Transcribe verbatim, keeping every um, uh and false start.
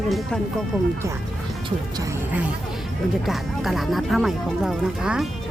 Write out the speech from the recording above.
ทุกท่านก็คงจะถูกใจในบรรยากาศตลาดนัดผ้าใหม่ของเรานะคะ